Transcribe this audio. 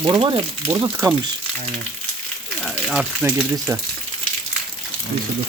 Boru var ya, boru da tıkanmış. Aynen. Artık ne girdiyse. Neyse dur.